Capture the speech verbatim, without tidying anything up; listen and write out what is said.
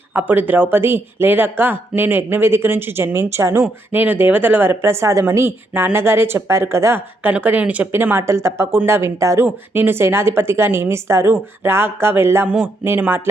అప్పుడు ద్రౌపది, లేదక్క, నేను యజ్ఞవేదిక నుంచి జన్మించాను. నేను దేవతల వరప్రసాదమని నాన్నగారే చెప్పారు కదా, కనుక నేను చెప్పిన మాటలు తప్పకుండా వింటారు. నిన్ను సేనాధిపతిగా నియమిస్తారు. రా అక్క వెళ్దాము, నేను మాట్లా.